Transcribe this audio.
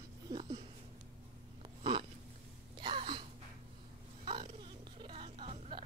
You know. Yeah.